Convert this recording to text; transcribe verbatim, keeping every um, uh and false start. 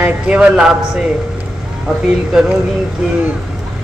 मैं केवल आपसे अपील करूंगी कि।